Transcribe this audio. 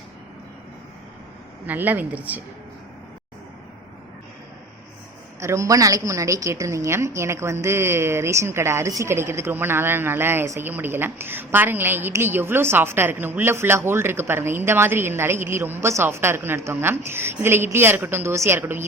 நல்லா வெந்துருச்சு. ரொம்ப நாளைக்கு முன்னாடியே கேட்டிருந்தீங்க, எனக்கு வந்து ரேஷன் கடை அரிசி கிடைக்கிறதுக்கு ரொம்ப நாளானால செய்ய முடியலை. பாருங்களேன், இட்லி எவ்வளோ சாஃப்டாக இருக்குன்னு. உள்ளே ஃபுல்லாக ஹோல் இருக்குது பாருங்கள். இந்த மாதிரி இருந்தாலே இட்லி ரொம்ப சாஃப்டாக இருக்குன்னு அர்த்தங்க. இதில் இட்லியாக இருக்கட்டும், தோசையாக இருக்கட்டும்.